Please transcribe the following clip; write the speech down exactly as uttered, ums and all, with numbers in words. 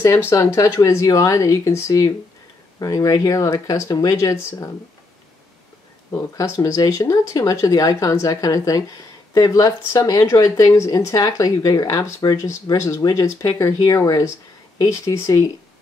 Samsung TouchWiz U I that you can see running right here, a lot of custom widgets, um, a little customization, not too much of the icons, that kind of thing. They've left some Android things intact, like you've got your apps versus, versus widgets picker here, whereas H T C